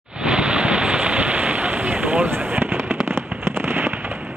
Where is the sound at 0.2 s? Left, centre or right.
Centre; by 3.0 s right.